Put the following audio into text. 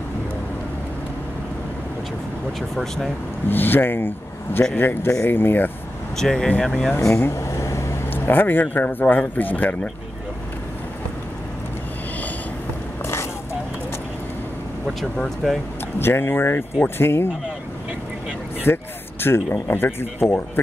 What's your first name? James. J-A-M-E-S. J-A-M-E-S? Mm-hmm. I have a hearing impairment, so I have a speech impediment. What's your birthday? January 14, 6/2. I'm 54.